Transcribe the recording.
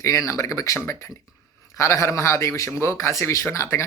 39 నెంబర్కి భిక్షం పెట్టండి. హర హర మహాదేవ శంభో కాశీ విశ్వనాథ.